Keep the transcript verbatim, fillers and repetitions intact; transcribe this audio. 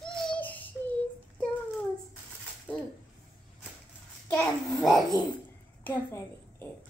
Get ready. Get ready.